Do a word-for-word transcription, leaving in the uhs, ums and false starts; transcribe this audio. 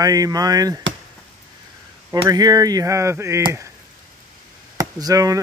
that is mine. Over here you have a zone.